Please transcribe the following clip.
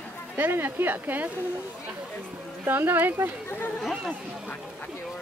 Espérame aquí, ¿qué es? ¿Dónde va a ir, pues?